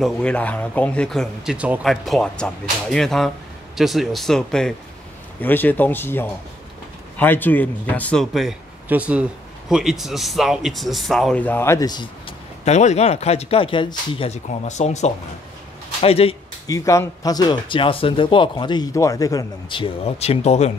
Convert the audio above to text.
就未来行讲，彼可能这组爱破站，你知道？因为它就是有设备，有一些东西吼，海水的物件设备就是会一直烧，一直烧，你知道？啊，就是，但是我是讲，若开一盖起来，试起来是看嘛爽爽啊。啊，伊这鱼缸它是有加深的，我看这鱼肚内底可能2尺，深度可能。